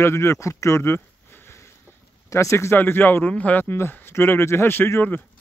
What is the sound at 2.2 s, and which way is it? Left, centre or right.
Speech, left.